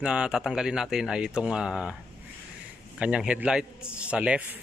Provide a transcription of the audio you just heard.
Na tatanggalin natin ay itong kanyang headlight sa left.